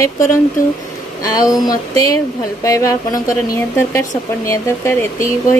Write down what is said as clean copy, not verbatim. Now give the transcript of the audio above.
କରନ୍ତୁ। ଆଉ ମୋତେ ଭଲ ପାଇବା ଆପଣଙ୍କର ନିହାତି ଦରକାର, ସପୋର୍ଟ ନିହାତି ଦରକାର। ଏତିକି କହି।